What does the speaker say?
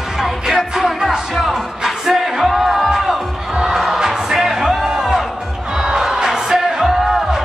Keep doing the show. Say ho! Say ho! Say ho!